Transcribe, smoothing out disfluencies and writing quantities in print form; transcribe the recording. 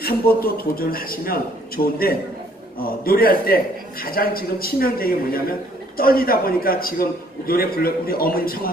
한 번 또 도전을 하시면 좋은데 노래할 때 가장 지금 치명적인 게 뭐냐면 떨리다 보니까 지금 노래 불러 우리 어머님 성함.